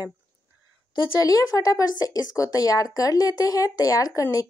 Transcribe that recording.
तो चलिए फटाफट से इसको तैयार कर लेते हैं। तैयार करने